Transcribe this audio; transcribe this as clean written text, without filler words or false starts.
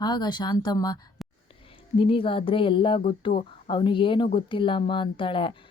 ಆಗ ಶಾಂತಮ್ಮ, ನಿನಗಾದರೆ ಎಲ್ಲ ಗೊತ್ತು, ಅವನಿಗೇನು ಗೊತ್ತಿಲ್ಲಮ್ಮ ಅಂತಾಳೆ.